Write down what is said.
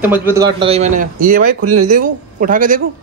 मजबूत गांठ लगाई मैंने। ये भाई खुलने नहीं देखो, उठा के देखो।